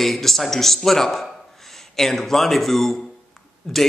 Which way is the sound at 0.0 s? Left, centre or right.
Centre.